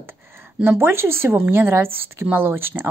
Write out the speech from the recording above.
Но больше всего мне нравится все-таки молочный.